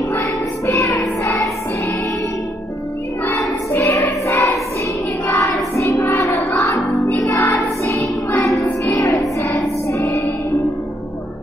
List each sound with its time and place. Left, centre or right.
0.7 s music: left
3.3 s child singing: left
4.3 s choir: left
7.5 s music: left